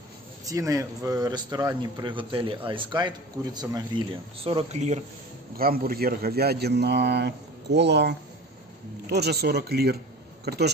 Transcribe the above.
Ціни в ресторані при готелі Ice Kite: курица на грилі 40 лір, гамбургер, говядина, кола теж 40 лір, картошка.